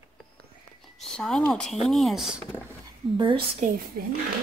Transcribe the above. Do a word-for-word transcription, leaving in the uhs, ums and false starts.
Simultaneous birthday finish.